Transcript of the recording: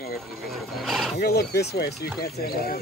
I'm gonna look this way so you can't say anything.